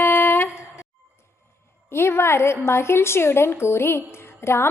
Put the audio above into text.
இவ்வாறு மகிழ்ச்சியுடன் கூறி.